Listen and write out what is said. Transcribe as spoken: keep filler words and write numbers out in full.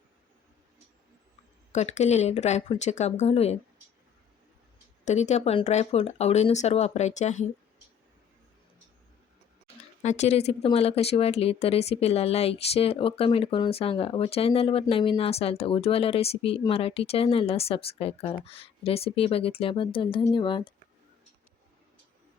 Cut केलेले ड्रायफ्रूटचे काप घालूयात. तर इथे आपण ड्रायफ्रूट आवडीनुसार वापरायचे आहे. आजची रेसिपी तुम्हाला कशी वाटली तर रेसिपीला लाईक, शेअर व कमेंट करून सांगा व चॅनलवर नवीन असाल तर उज्ज्वला रेसिपी मराठी चॅनलला सबस्क्राईब करा. रेसिपी बघितल्याबद्दल धन्यवाद.